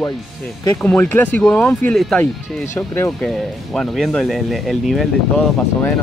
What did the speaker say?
Ahí. Sí. Que es como el clásico de Banfield, está ahí. Sí, yo creo que, bueno, viendo el nivel de todos más o menos.